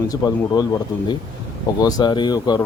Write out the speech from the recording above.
నుంచి 13 రోజులు పడుతుంది. ఒక్కోసారి ఒక